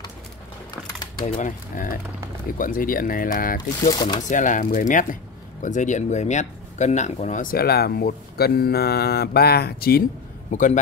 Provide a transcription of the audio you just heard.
Đây các bác này. Đấy. Cái cuộn dây điện này là kích thước của nó sẽ là 10 m này. Cuộn dây điện 10 m, cân nặng của nó sẽ là 1 cân 39, 1 cân.